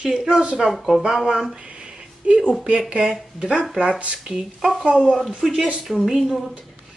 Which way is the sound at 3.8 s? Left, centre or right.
Right.